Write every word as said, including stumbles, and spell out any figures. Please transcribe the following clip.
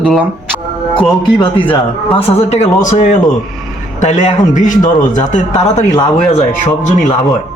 দিলাম। কও কি ভাতিজা, পাঁচ হাজার টাকা লস হয়ে গেল? তাইলে এখন বিষ ধরো, যাতে তাড়াতাড়ি লাভ হয়ে যায়, সব জনই লাভ হয়।